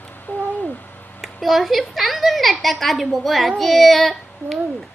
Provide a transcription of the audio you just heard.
이거 13분 될 때까지 먹어야지.